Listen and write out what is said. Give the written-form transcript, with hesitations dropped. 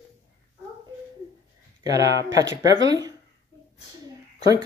Got Patrick Beverley. Clint.